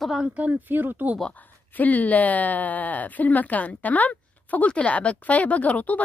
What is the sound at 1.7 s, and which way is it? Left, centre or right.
Speech, left.